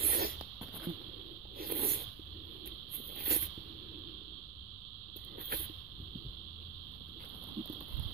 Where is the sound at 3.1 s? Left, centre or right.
Right.